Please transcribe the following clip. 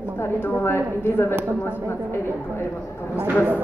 2人ともエリザベスと申します。エリとエヴァと申します。